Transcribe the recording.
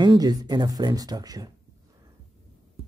Hinges in a frame structure.